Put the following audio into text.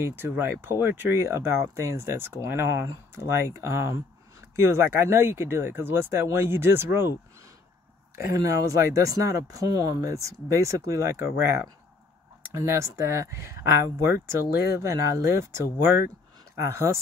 To write poetry about things that's going on. Like, he was like, I know you could do it, because what's that one you just wrote? And I was like, that's not a poem. It's basically like a rap. And that's that I work to live and I live to work. I hustle.